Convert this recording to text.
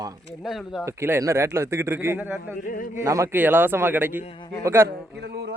என்ன சொல்லுதா? இப்போ கிலோ என்ன ரேட்டில் வித்துக்கிட்டு இருக்கு? என்ன ரேட்ல? நமக்கு இலவசமாக கிடைக்கி. உட்கார். கிலோ 100.